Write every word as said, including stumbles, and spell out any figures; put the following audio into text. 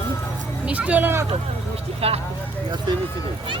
মিষ্টি হলো না তো? মিষ্টি খা।